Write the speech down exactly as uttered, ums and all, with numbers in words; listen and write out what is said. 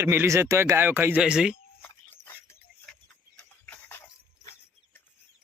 મેલી છે તોય ગાયો ખાઈ જાય છે.